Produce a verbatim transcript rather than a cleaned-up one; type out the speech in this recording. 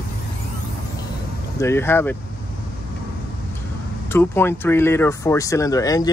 There you have it. two point three liter four cylinder engine.